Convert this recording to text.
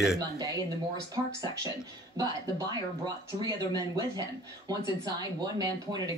Monday in the Morris Park section, but the buyer brought three other men with him. Once inside, one man pointed a